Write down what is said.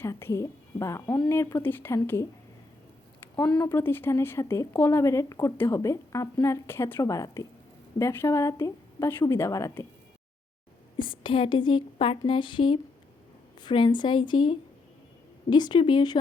সাথে বা অন্যের প্রতিষ্ঠানকে অন্য প্রতিষ্ঠানের সাথে কোলাবরেট করতে হবে আপনার ক্ষেত্র বাড়াতে, ব্যবসা বাড়াতে বা সুবিধা বাড়াতে। Strategic partnership, franchise, distribution.